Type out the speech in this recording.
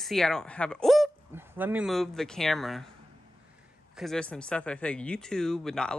See, I don't have, oh, let me move the camera because there's some stuff I feel like YouTube would not.